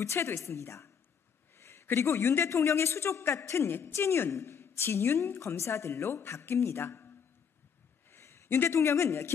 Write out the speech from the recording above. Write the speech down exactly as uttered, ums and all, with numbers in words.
교체됐습니다. 그리고 윤 대통령의 수족 같은 찐윤, 진윤 검사들로 바뀝니다. 윤 대통령은.